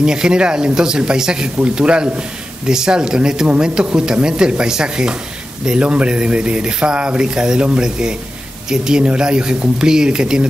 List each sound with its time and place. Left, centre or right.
0.0 s speech: centre